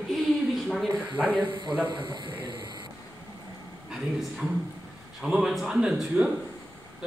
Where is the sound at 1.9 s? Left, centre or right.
Right.